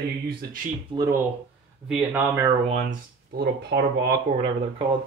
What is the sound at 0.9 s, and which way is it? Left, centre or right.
Speech, centre.